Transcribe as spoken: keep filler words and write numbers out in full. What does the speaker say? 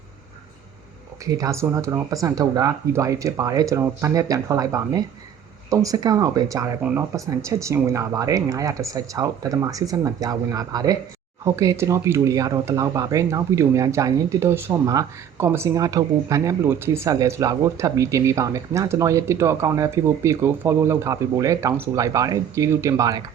Okay ဒါဆိုတော့ကျွန်တော်ပိုက်ဆံထုတ်တာပြီးသွားပြီဖြစ်ပါတယ်ကျွန်တော်ဘဏ်ထဲပြန်ထွက်လိုက်ပါမယ်။သုံးစက္ကန့်လောက်ပဲကြာတယ်ပေါ့နော်ပိုက်ဆံချက်ချင်းဝင်လာပါတယ်ကိုးရာ့တစ်ဆယ့်ခြောက်ဒသမရှစ်နှစ်ပြားဝင်လာပါတယ်ဟုတ်ကဲ့ကျွန်တော်ဗီဒီယိုလေးကတော့ဒီလောက်ပါပဲ။နောက်ဗီဒီယိုများကျရင် TikTok Shop မှာ commission ကထုတ်ဖို့ဘဏ်နဲ့ဘယ်လိုချိတ်ဆက်လဲဆိုတာကိုထပ်ပြီးတင်ပေးပါမယ်ခင်ဗျာကျွန်တော်ရဲ့ TikTok account နဲ့ Facebook page ကို follow လုပ်ထားပေးဖို့လည်းတောင်းဆိုလိုက်ပါတယ်ကျေးဇူးတင်ပါတယ်။